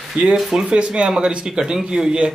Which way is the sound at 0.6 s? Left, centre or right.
Right.